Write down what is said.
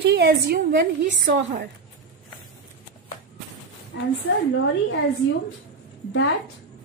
He assume when he saw her? Answer, Lorry assumed that